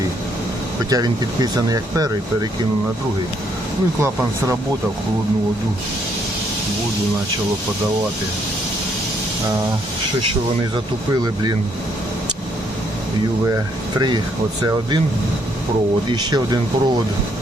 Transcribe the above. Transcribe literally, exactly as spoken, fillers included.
Хоча він підписаний як перший, перекинув на другий. Ну і клапан сработав, холодну воду, воду почало подавати. А, що, що вони затупили, блін, U V три, оце один провод і ще один провод.